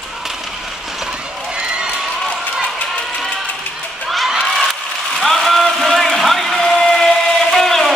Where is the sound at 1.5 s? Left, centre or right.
Centre.